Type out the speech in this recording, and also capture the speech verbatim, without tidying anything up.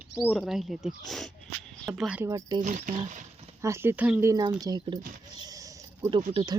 पोरं राहिले ते. भारी वाटतंय बरं का. असली थंडी ना आमच्या इकडं, कुठं कुठं थंडी.